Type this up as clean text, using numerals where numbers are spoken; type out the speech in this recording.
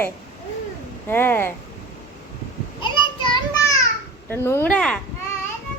হ্যাঁ, এটা নোংরা।